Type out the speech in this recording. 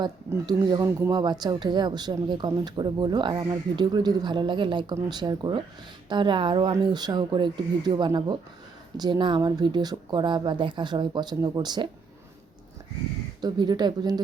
তুমি যখন ঘুমাও বাচ্চা উঠে যায়, অবশ্যই আমাকে কমেন্ট করে বলো। আর আমার ভিডিওগুলো যদি ভালো লাগে like comment share করো, তাহলে আরও আমি উৎসাহ করে একটু ভিডিও বানাবো যে না আমার ভিডিও করা বা দেখা সবাই পছন্দ করছে। তো ভিডিওটা এ পর্যন্ত।